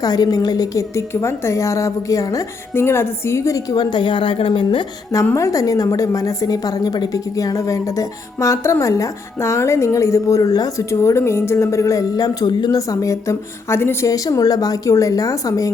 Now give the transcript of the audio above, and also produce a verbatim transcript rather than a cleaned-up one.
കാര്യം നിങ്ങളിലേക്ക് എത്തിക്കുവാൻ തയ്യാറാവുകയാണ്. നിങ്ങളത് സ്വീകരിക്കുവാൻ തയ്യാറാകണമെന്ന് നമ്മൾ തന്നെ നമ്മുടെ മനസ്സിനെ പറഞ്ഞു പഠിപ്പിക്കുകയാണ് വേണ്ടത്. മാത്രമല്ല, നാളെ നിങ്ങൾ ഇതുപോലുള്ള സ്വിച്ച് ബോർഡും ഏഞ്ചൽ നമ്പറുകളെല്ലാം ചൊല്ലുന്ന സമയത്തും അതിനുശേഷമുള്ള ബാക്കിയുള്ള എല്ലാ സമയങ്ങളിലും.